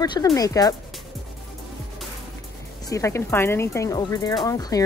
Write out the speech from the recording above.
Over to the makeup. See if I can find anything over there on clearance.